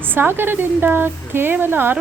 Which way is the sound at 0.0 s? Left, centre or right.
Right.